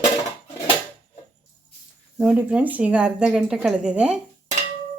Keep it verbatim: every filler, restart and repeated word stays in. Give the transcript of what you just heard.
ನೋಡಿ ಫ್ರೆಂಡ್ಸ್, ಈಗ ಅರ್ಧ ಗಂಟೆ ಕಳೆದಿದೆ.